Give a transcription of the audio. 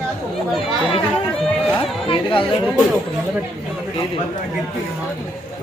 ఏది కాదు. ఏది?